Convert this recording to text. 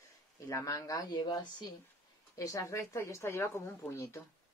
Y la manga lleva así, esa es recta y esta lleva como un puñito.